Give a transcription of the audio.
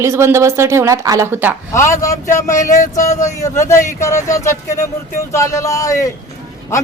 Police बंदोबस्त ठेवण्यात आला होता. आज आमच्या महिलेचा हृदयविकाराच्या झटक्याने मृत्यू झालेला आहे.